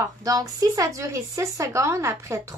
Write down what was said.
Donc, si ça a duré 6 secondes, après